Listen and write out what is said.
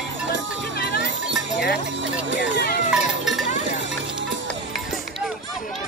Yeah.